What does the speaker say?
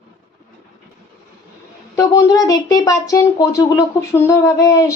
তো বন্ধুরা দেখতেই পাচ্ছেন কচুগুলো খুব সুন্দরভাবে